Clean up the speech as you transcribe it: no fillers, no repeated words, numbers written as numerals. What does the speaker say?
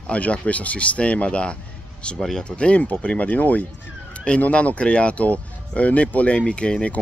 Ha già questo sistema da svariato tempo prima di noi e non hanno creato né polemiche né